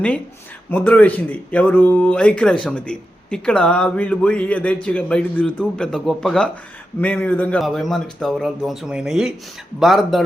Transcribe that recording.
ముద్ర వేసింది ఎవరు? ఐక్యరాజ్య సమితి. ఇక్కడ వీళ్ళు పోయి యథేచ్ఛగా బయట తిరుగుతూ పెద్ద గొప్పగా మేము ఈ విధంగా వైమానిక స్థావరాలు ధ్వంసమైనాయి, భారత్.